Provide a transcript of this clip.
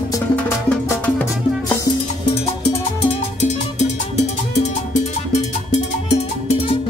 (no speech)